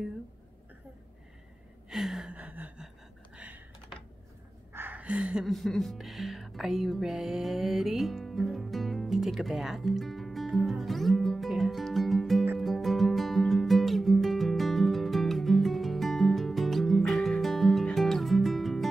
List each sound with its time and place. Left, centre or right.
1.9 s gasp: centre
3.3 s typing: centre
4.7 s music: centre